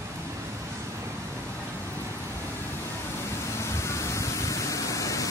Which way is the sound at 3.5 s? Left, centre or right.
Left.